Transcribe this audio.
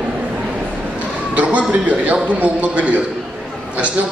Другой пример я обдумывал много лет, а снял.